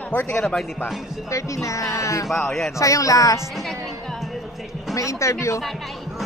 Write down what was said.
40 ka na ba? Hindi pa? 30 na. Hindi pa. O, yan. Siya yung last. May interview.